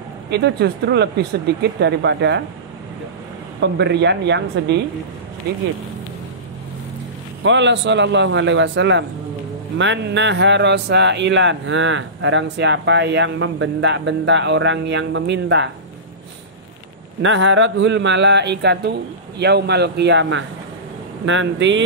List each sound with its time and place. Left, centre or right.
0.3 s speech: right
3.6 s speech: right
7.4 s speech: right
17.2 s speech: right